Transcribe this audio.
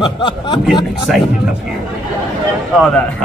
I'm getting excited up here. Oh, that.